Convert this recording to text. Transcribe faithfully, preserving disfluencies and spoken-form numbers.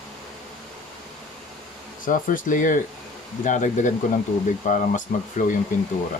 Sa first layer, dinadagdagan ko ng tubig para mas mag-flow yung pintura.